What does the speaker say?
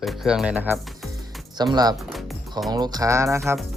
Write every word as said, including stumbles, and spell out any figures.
เปิดเครื่องเลยนะครับ สำหรับของลูกค้านะครับ